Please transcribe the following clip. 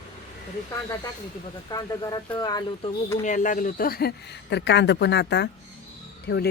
तरी कांदा टाकली ती बघा, कांदा घरात आलो होतं, उगून यायला लागलो होतं, तर कांदा पण आता ठेवले.